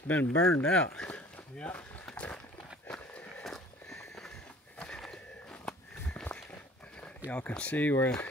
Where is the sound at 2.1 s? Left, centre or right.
Centre.